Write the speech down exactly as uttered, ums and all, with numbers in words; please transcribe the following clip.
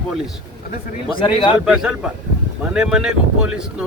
Police. ಸ್ವಲ್ಪ ಸ್ವಲ್ಪ ಮನೆ ಮನೆಗೂ ಪೊಲೀಸ್ನವರು.